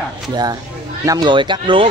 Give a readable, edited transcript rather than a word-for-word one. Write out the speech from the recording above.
Dạ. Năm rồi cắt lúa.